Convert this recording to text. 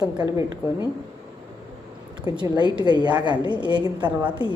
కలిపెట్టుకొని కొంచెం లైట్గా ఏగాలి. వేగిన తర్వాత.